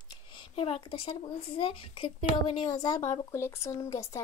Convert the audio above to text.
Merhaba arkadaşlar, bugün size 41 aboneye özel Barbie koleksiyonumu göstereceğim.